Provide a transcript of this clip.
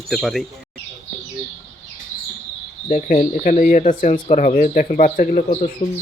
করতে পারি। দেখেন এখানে ইয়েটা চেঞ্জ করা হবে। দেখেন বাচ্চাগুলো কত সুন্দর।